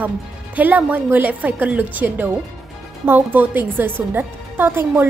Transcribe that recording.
Thế là mọi người lại phải cân lực chiến đấu. Máu vô tình rơi xuống đất, tạo thành một.